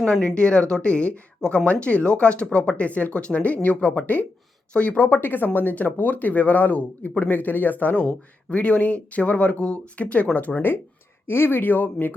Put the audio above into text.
And interior తోటి ఒక మంచి లో కాస్ట్ ప్రాపర్టీ సేల్కి వచ్చిందండి, new property. So ఈ ప్రాపర్టీకి సంబంధించిన పూర్తి వివరాలు ఇప్పుడు మీకు తెలియజేస్తాను. వీడియోని చివరి వరకు స్కిప్ చేయకుండా చూడండి. ఈ వీడియో మీకు